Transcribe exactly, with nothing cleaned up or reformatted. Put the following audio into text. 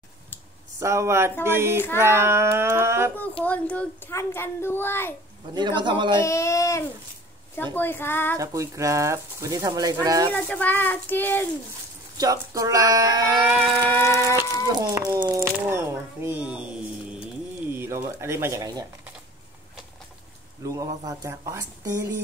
สวัสดีครับ ทุกคนทุกท่านกันด้วย วันนี้เรามาทำอะไร เองชะปุยครับ ชาปุยครับ วันนี้ทำอะไรครับ วันนี้เราจะมากิน ช็อกโกแลตโอ้โหนี่เราอะไรมาจากไหนเนี่ย ลุงเอามาฝากจากออสเตรเลีย